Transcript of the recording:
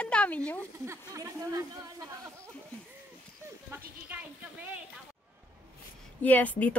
Ang dami nyo. Makikikain kami. Yes, dito.